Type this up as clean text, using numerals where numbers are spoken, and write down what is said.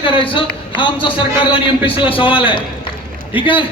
करायचं, हा आमचा सरकारला आणि एमपीएससीला सवाल आहे. ठीक आहे.